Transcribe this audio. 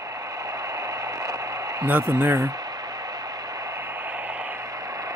Nothing there.